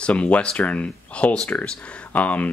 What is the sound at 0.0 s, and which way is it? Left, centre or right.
Speech, left.